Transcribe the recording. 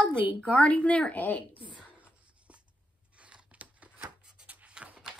Guarding their eggs.